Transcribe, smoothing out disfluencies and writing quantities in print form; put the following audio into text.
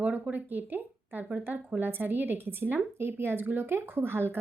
বড় করে কেটে তারপরে তার খোলা ছাড়িয়ে রেখেছিলাম। এই পেঁয়াজগুলোকে খুব হালকা।